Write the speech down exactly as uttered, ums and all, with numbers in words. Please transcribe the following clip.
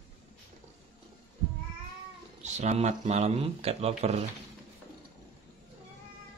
Selamat malam, cat lover.